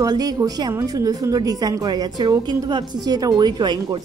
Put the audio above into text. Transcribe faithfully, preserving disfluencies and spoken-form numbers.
জল দিয়ে ঘষে এমন সুন্দর সুন্দর ডিজাইন করা যাচ্ছে। আর ও কিন্তু ভাবছে যে এটা ওই ড্রয়িং করছে।